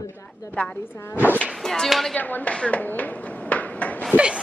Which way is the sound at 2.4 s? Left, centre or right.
Left.